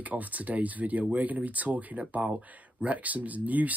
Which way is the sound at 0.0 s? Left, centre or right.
Right.